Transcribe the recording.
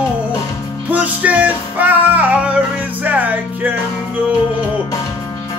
Pushed as far as I can go.